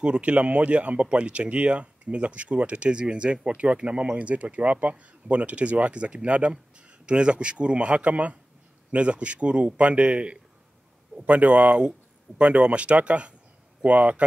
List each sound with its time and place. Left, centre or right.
0.0 s speech: right